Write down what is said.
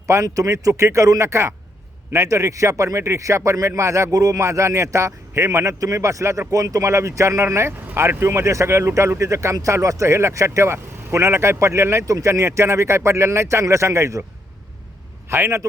पण तुम्ही चुकी करू नका, नाहीतर रिक्षा परमिट, रिक्षा परमिट, माझा गुरु माझा नेता हे म्हणत तुम्ही बसला तर कोण तुम्हाला विचारणार नाही. RTOमध्ये सगळं लुटालुटीचं काम चालू असतं, हे लक्षात ठेवा. कुणाला काय पडलेलं नाही, तुमच्या नेत्यांना बी काय पडलेलं नाही. चांगलं सांगायचं आहे ना.